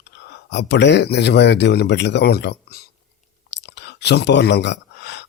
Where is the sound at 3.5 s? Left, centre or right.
Left.